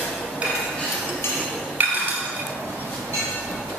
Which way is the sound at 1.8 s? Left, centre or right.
Right.